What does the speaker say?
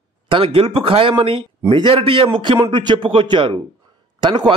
తన గెలుపు ఖాయమని, మెజారిటీయే ముఖ్యమంటూ చెప్పుకొచ్చారు. తనకు